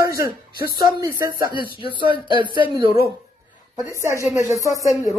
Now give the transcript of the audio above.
Je sors 1500, je sors 5000 euros. Patricia, je sors 5000 euros.